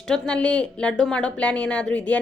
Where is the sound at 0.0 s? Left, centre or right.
Centre.